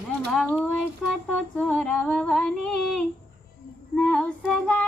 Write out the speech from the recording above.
भाऊ ऐकतो चोराववानी नाव सगा.